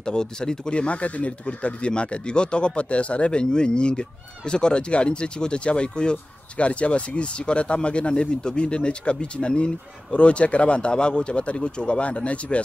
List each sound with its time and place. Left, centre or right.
0.0 s speech: centre